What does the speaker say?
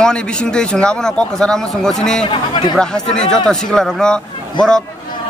Moni bisingtwi chwng abono kok kwchana muchungo chini Tripura hasteni joto sikla rokno borok.